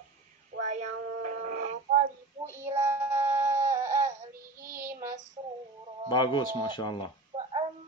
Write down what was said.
Wa yanqalibu ila ahlihi masrura. Bagus, Masya Allah.